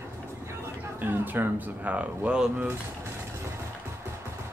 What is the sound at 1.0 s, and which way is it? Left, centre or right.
Speech, right.